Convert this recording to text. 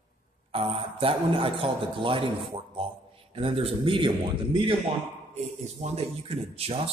That one I call the gliding forkball. And then there's a medium one. The medium one is one that you can adjust.